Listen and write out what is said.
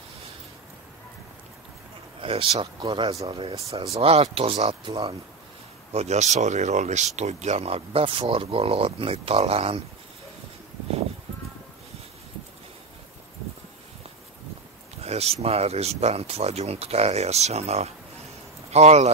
És akkor ez a rész, ez változatlan, hogy a soriról is tudjanak beforgolódni talán. És már is bent vagyunk teljesen a Halle.